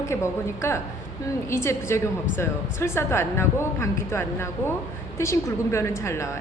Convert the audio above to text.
이렇게 먹으니까 이제 부작용 없어요. 설사도 안 나고 방귀도 안 나고 대신 굵은 변은 잘 나와요.